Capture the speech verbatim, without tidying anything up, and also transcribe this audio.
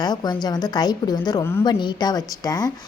கொஞ்சம் வந்து கைப்பிடி வந்து ரொம்ப நீட்டாக வச்சுட்டேன்.